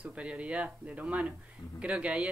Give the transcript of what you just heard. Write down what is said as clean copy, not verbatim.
Superioridad de lo humano. Creo que ahí.